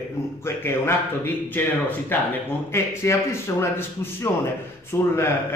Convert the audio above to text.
Che è un atto di generosità, e si aprisse una discussione sul